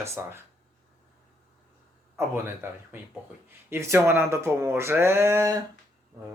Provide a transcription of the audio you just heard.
Часах. Або недавніх, мені похуй. І в цьому нам допоможе.